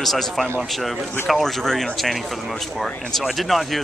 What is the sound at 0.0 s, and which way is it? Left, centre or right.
Speech, centre.